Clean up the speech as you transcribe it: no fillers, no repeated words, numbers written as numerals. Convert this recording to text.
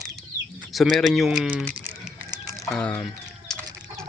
So meron yung